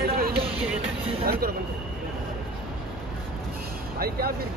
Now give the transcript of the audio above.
बंद करो, बंद करो। भाई क्या फिर?